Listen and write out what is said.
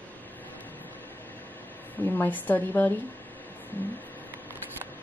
With my study buddy.